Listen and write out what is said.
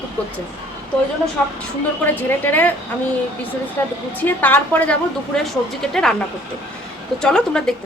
করছে, তো ওই জন্য সব সুন্দর করে ঝেড়ে টেরে আমি বিছানা গুছিয়ে তারপরে যাব দুপুরে সবজি কেটে রান্না করতে। তো চলো তোমরা দেখতে।